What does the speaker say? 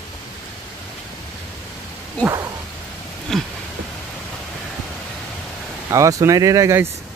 आवाज़ सुनाई दे रहा है गाइस?